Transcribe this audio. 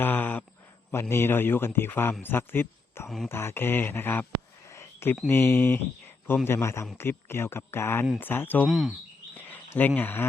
ครับวันนี้เราอยู่กันที่ฟาร์มศักดิ์สิทธิ์ทองตาแค่นะครับ คลิปนี้ผมจะมาทำคลิปเกี่ยวกับการสะสม แหล่งอาหาร